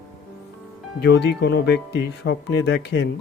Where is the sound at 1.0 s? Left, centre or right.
Left.